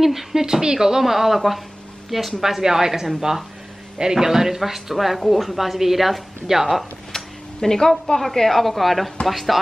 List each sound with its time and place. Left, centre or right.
0.0 s a woman's voice: centre
2.6 s a woman's voice: centre
7.1 s a sound: centre
8.2 s a woman's voice: centre